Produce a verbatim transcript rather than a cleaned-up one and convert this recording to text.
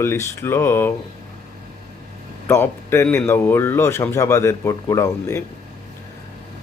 లిస్ట్లో top ten in the వరల్డ్లో Shamshabad airport కూడా ఉంది.